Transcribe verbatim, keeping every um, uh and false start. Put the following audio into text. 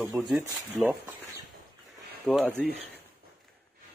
Nabajit blog. তো আজি।